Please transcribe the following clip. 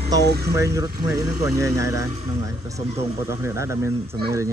តោក្មេងរត់ក្មេងហ្នឹងក៏ញ៉ៃញ៉ៃដែរហ្នឹងហើយក៏សុំទោសបងប្អូនទាំងគ្នាដែរដែលមានសំឡេង។